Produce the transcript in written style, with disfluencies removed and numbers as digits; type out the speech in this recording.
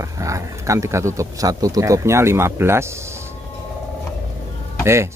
Nah, kan tiga tutup. Satu tutupnya 15.